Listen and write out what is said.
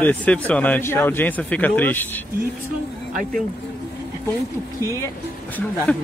Decepcionante, a audiência fica triste. Y, aí tem um ponto Q, não dá.